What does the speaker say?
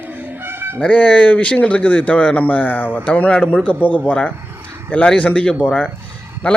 நிறைய விஷயங்கள் இருக்குது. நம்ம தமிழ்நாடு முழுக்க போக போகிறேன், எல்லாரையும் சந்திக்க போகிறேன். நல்ல.